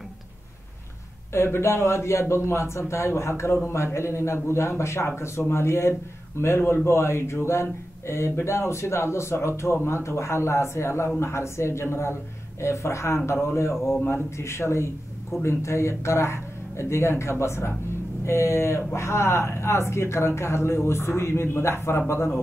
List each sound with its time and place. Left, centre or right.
1.3 s speech: left